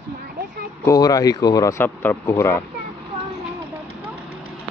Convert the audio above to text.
कोहरा ही कोहरा, सब तरफ कोहरा।